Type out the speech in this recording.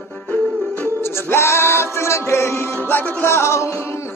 Just laughing and gay like a clown.